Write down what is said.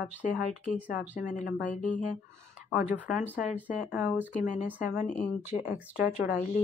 से हाइट के हिसाब से मैंने लंबाई ली है और जो फ्रंट साइड से उसकी मैंने 7 इंच एक्स्ट्रा चौड़ाई ली।